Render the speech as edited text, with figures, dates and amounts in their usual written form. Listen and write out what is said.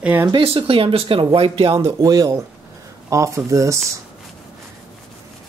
And basically I'm just going to wipe down the oil off of this.